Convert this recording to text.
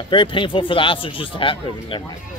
Very painful for the ostriches to happen. Never mind.